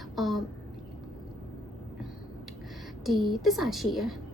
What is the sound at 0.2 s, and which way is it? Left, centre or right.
Speech, centre.